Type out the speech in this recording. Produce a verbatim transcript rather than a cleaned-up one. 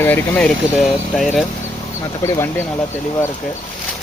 வரைக்குமே இருக்குது டயரு. மற்றபடி வண்டி நல்லா தெளிவாக இருக்குது.